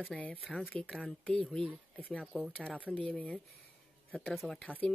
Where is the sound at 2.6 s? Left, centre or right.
Left.